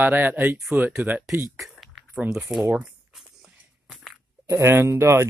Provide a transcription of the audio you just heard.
Right at 8 foot to that peak from the floor. And